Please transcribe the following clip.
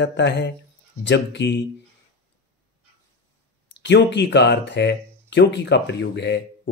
जाता है, जबकि क्योंकि का अर्थ है, क्योंकि का प्रयोग है।